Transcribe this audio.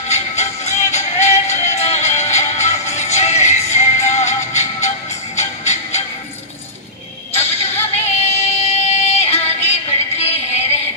अब तो हमें आगे बढ़ते हैं।